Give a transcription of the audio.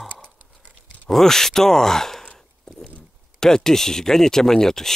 Вы что? 5000, гоните монету.